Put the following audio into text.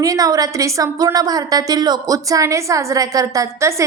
नवरात्री संपूर्ण भारतातील लोक उत्साहाने साजरा करतात. तसेच.